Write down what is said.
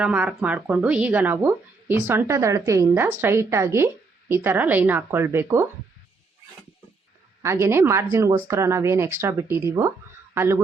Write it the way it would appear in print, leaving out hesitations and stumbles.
Mark ಮಾಡಿಕೊಂಡು ಈಗ ನಾವು ಈ ಸೊಂಟದ ಅಳತೆಯಿಂದ ಸ್ಟ್ರೈಟಾಗಿ ಈ ಥರ ಲೈನ್ ಹಾಕ್ಕೊಳ್ಬೇಕು. ಹಾಗೆಯೇ ಮಾರ್ಜಿನ್ಗೋಸ್ಕರ ನಾವೇನು ಎಕ್ಸ್ಟ್ರಾ ಬಿಟ್ಟಿದ್ದೀವೋ ಅಲ್ಲಿಗೂ.